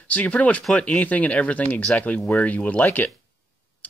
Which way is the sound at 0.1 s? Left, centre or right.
Left.